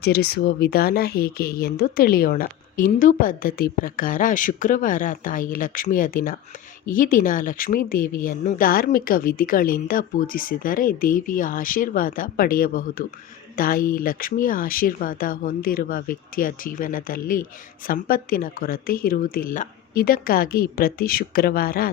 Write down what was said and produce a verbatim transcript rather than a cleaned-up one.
ಆಚರಿಸುವ ವಿಧಾನ ಹೇಗೆ ಎಂದು ತಿಳಿಯೋಣ. ಹಿಂದೂ ಪದ್ಧತಿ ಪ್ರಕಾರ ಶುಕ್ರವಾರ ತಾಯಿ ಲಕ್ಷ್ಮಿಯ ದಿನ. ಈ ದಿನ ಲಕ್ಷ್ಮೀ ದೇವಿಯನ್ನು ಧಾರ್ಮಿಕ ವಿಧಿಗಳಿಂದ ಪೂಜಿಸಿದರೆ ದೇವಿಯ ಆಶೀರ್ವಾದ ಪಡೆಯಬಹುದು. ತಾಯಿ ಲಕ್ಷ್ಮಿಯ ಆಶೀರ್ವಾದ ಹೊಂದಿರುವ ವ್ಯಕ್ತಿಯ ಜೀವನದಲ್ಲಿ ಸಂಪತ್ತಿನ ಕೊರತೆ ಇರುವುದಿಲ್ಲ. ಇದಕ್ಕಾಗಿ ಪ್ರತಿ ಶುಕ್ರವಾರ.